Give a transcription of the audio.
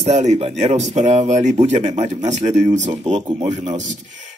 Stále iba nerozprávali, budeme mať v nasledujúcom bloku možnosť.